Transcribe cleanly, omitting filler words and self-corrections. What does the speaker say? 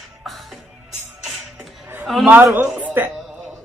Model step.